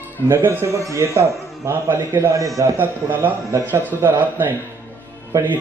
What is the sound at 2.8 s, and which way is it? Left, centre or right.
Speech, right.